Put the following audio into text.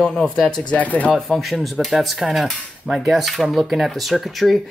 Don't know if that's exactly how it functions, but that's kind of my guess from looking at the circuitry.